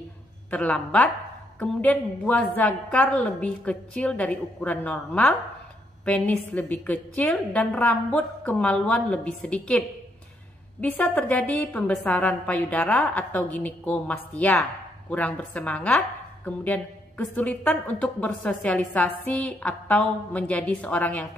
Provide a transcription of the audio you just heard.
Terlambat, kemudian buah zakar lebih kecil dari ukuran normal, penis lebih kecil, dan rambut kemaluan lebih sedikit. Bisa terjadi pembesaran payudara atau ginekomastia, kurang bersemangat, kemudian kesulitan untuk bersosialisasi atau menjadi seorang yang